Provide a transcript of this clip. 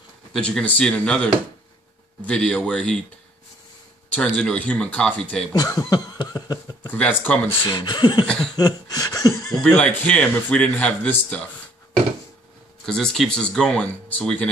That you're going to see in another video where he turns into a human coffee table. That's coming soon. We'll be like him if we didn't have this stuff. Because this keeps us going so we can